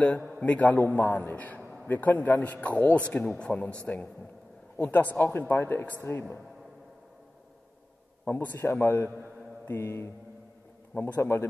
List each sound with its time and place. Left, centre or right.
0.4 s a man's voice: left
4.7 s a man's voice: left
8.3 s a man's voice: left